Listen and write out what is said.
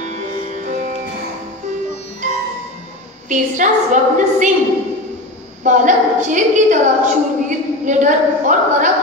तीसरा स्वप्न सिंह। बालक शेर की तरह शूरवीर, निडर और।